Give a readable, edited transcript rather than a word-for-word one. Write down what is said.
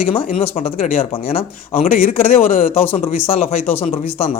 அதிகமாக இன்வெஸ்ட் பண்ணுறதுக்கு ரெடியாக இருப்பாங்க. ஏன்னா அவங்ககிட்ட இருக்கிறதே ஒரு 1000 ருபீஸ் தான், இல்லை 5000 ருபீஸ் தான்.